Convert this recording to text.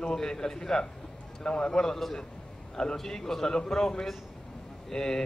Tuvo que descalificar. ¿Estamos de acuerdo? Entonces, a los chicos, a los profes,